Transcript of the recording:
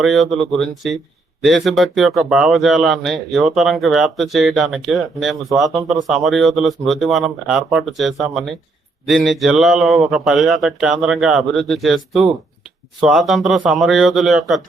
సమరయోధుల గురించి దేశభక్తి యొక్క భావజాలాన్ని యువతరంకి వ్యాప్తి చేయడానికి మేము స్వాతంత్ర సమరయోధుల స్మృతివనం ఏర్పాటు చేశామని, దీన్ని జిల్లాలో ఒక పర్యాటక కేంద్రంగా అభివృద్ధి చేస్తూ స్వాతంత్ర సమరయోధుల యొక్క.